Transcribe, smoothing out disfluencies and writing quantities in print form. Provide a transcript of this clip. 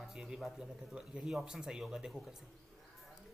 ये भी बात गलत है, तो यही ऑप्शन सही होगा। देखो कैसे।